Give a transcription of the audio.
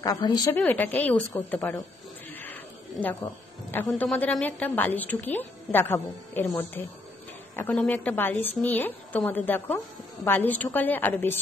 Cover হিসেবেও এটাকে use করতে পারো। দেখো এখন তোমাদের আমি একটা বালিশ ঢুকিয়ে দেখাবো এর মধ্যে। এখন আমি একটা বালিশ নিয়ে তোমাদের দেখো, বালিশ ঢোকালে আরো বেশি।